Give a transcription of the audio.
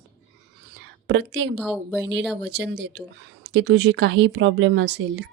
प्रत्येक भाऊ बहिणीला वचन देतो की तुझी काही प्रॉब्लेम असेल.